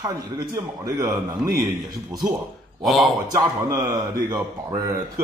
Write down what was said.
看你这个鉴宝这个能力也是不错，我把我家传的这个宝贝儿特。